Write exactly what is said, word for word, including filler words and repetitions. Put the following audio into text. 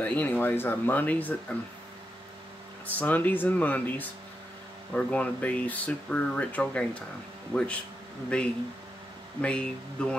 Anyways, uh, Mondays, um, Sundays and Mondays are going to be Super Retro Game Time, which be me doing.